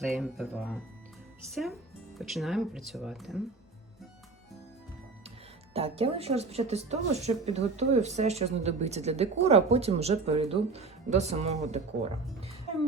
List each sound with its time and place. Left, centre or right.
0.0 s speech: centre
5.7 s speech: centre